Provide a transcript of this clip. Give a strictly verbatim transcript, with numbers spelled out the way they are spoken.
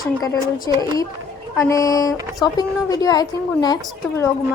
કરેલું છે એ. અને શોપિંગનો video I think હું નેક્સ્ટ વ્લોગમાં.